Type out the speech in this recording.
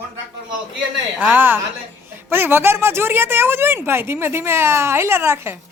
હા, પછી વગર મજૂરીએ તો એવું જ હોય ને ભાઈ, ધીમે ધીમે હાઈલે રાખે.